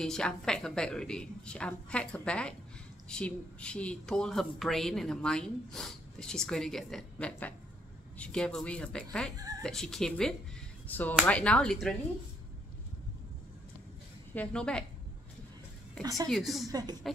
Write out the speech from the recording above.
She unpacked her bag already. She unpacked her bag. She told her brain and her mind that she's going to get that backpack. She gave away her backpack that she came with. So right now, literally, she has no bag. Excuse.